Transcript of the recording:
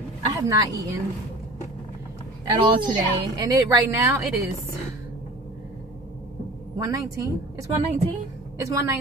I have not eaten at all today, and it right now it is 1:19. It's 1:19. It's 1:19.